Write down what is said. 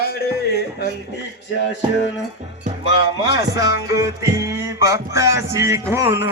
अंतिक शासन मामा सांगती भक्तासी खून.